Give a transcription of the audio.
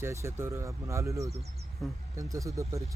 शेतावर आपण आलेलो होतो. त्यांचा सुद्धा परिचय.